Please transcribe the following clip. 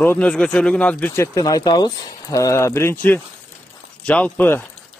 Короодун өзгөчөлүгүн азыр бир четтен айтабыз. Биринчи, жалпы.